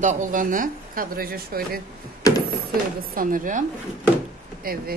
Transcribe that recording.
Olanı kadraja şöyle sığdı sanırım. Evet.